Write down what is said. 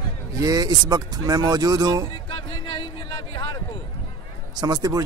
ये इस वक्त मैं मौजूद हूँ कभी नहीं मिला बिहार को। समस्तीपुर।